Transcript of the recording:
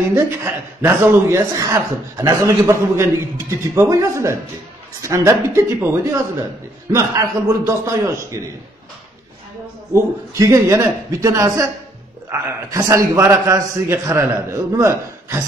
Kasallikda nozologiyasi har xil. Nozologiya bir xil bo'lganda bitta типовой yoziladi. Standart bitta типовой da yoziladi. Nima har xil bo'lib doston yozish kerak? U keyin yana bitta narsa, kasallik varaqasiga qaraladi. Nima?